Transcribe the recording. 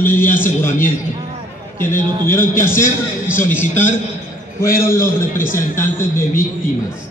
Medida de aseguramiento. Quienes lo tuvieron que hacer y solicitar fueron los representantes de víctimas.